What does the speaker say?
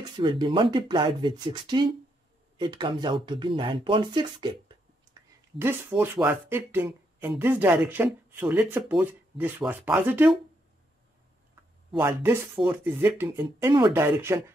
Will be multiplied with 16, it comes out to be 9.6 kip. This force was acting in this direction, so let's suppose this was positive, while this force is acting in inward direction,